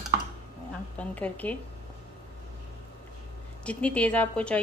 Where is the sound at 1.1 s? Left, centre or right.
Centre.